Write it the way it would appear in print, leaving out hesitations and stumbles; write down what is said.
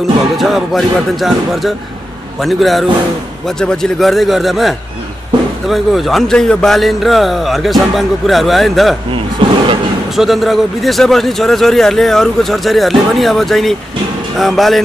भएको छ, अब परिवर्तन चाहनुपर्छ भन्ने कुराहरू बच्चा बच्चीले गर्दै गर्दामा तपाईँको झन् चाहिँ यो बालेन र हर्क साम्पाङको कुराहरू आयो नि त, स्वतन्त्रको विदेशमा बस्ने छोराछोरीहरूले, अरूको छोराछोरीहरूले पनि अब चाहिँ नि बालेन।